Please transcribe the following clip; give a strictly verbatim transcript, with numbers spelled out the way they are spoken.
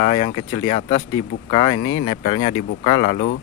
Yang kecil di atas dibuka, ini nepelnya dibuka, lalu.